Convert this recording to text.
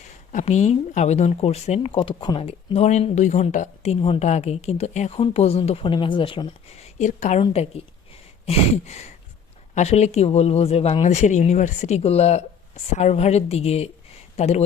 আপনি আবেদন করছেন কতক্ষণ আগে, ধরেন 2 ঘন্টা 3 ঘন্টা আগে, কিন্তু এখন পর্যন্ত ফোনে মেসেজ আসলো না। এর কারণটা কি? আসলে কি বলবো যে বাংলাদেশের ইউনিভার্সিটিগুলা সার্ভারের দিকে তাদের।